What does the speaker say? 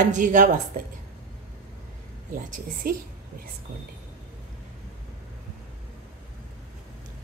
స్పాంజీగా వస్తాయి. ఇలా చేసి వేసుకోండి.